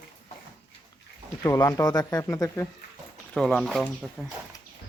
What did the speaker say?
একটু ওলানটাও দেখায় আপনাদেরকে, একটু ওলানটাও দেখায়।